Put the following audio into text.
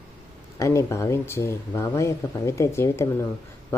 అని భావించి బాబా యొక్క పవిత్ర జీవితమును.